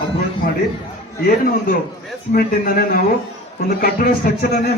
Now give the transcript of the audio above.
Approach ಮಾಡಿ ಏನು ಒಂದು ಬೇಸ್ಮೆಂಟ್ ಇಂದಾನೆ ನಾವು ಒಂದು ಕಟ್ಟಡ ಸ್ಟ್ರಕ್ಚರ್ ಅನ್ನೇ.